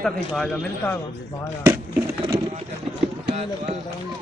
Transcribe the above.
तक ही फायदा मिलता है वहाँ।